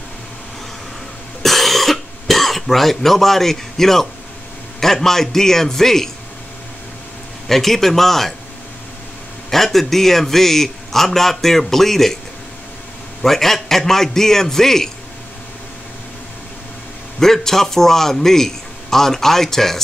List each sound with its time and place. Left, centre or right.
1.4 s cough: centre
4.7 s a man's voice: centre
7.4 s a man's voice: centre
9.5 s a man's voice: centre
13.2 s a man's voice: centre
17.2 s a man's voice: centre